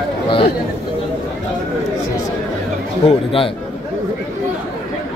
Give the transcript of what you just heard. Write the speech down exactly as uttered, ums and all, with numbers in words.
Voilà. Oh, the guy.